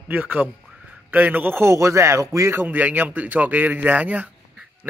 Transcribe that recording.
Được không? Cây nó có khô, có già, có quý hay không thì anh em tự cho cái đánh giá nhá.